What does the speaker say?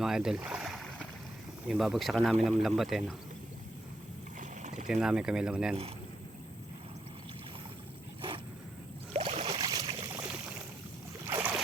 Mga idol. Yung babagsakan namin ng lambat eh, no? Titignan namin kami laman yan.